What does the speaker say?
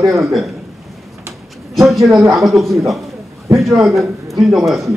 되는데 현실에는 아무것도 없습니다. 폐지하는데 불인정하였습니다.